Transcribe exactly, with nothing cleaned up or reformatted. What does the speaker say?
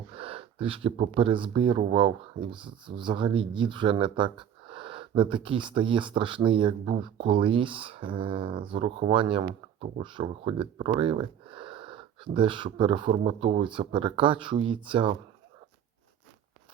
Трішки поперезбирував, і вз- взагалі дід вже не так, не такий стає страшний, як був колись, е, з урахуванням того, що виходять прориви, дещо переформатовується, перекачується.